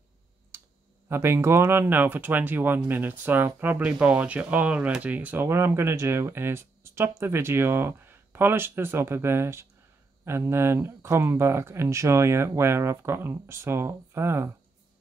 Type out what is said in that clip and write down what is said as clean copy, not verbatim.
I've been going on now for 21 minutes, so I've probably bored you already. So what I'm going to do is stop the video, polish this up a bit, and then come back and show you where I've gotten so far.